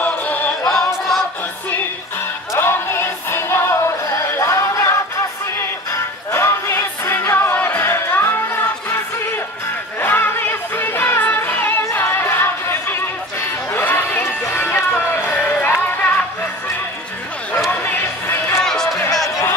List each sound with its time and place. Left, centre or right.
0.0 s a capella: left
0.7 s choir: centre
2.5 s music: left
9.9 s music: left
11.9 s chatter: left
14.4 s music: left
17.6 s music: left
18.6 s music: centre